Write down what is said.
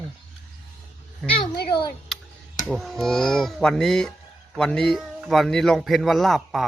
อ้าวไม่โดน โอ้โห วันนี้ลองเพนว่าลาบปาก